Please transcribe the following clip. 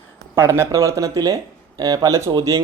പഠന പ്രവർത്തനത്തിലെ പല ചോദ്യങ്ങൾ.